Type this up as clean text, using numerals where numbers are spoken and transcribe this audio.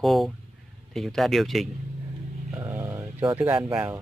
Khô thì chúng ta điều chỉnh cho thức ăn vào.